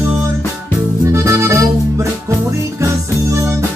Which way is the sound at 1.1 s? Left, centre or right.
Right.